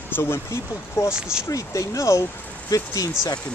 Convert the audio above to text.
So when people cross the street, they know 15 seconds.